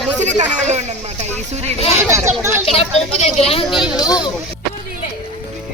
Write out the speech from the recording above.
ముసలితనంలో అనమాట ఈ సూర్యుడి. అక్కడ పంపు దగ్గర నీళ్లు.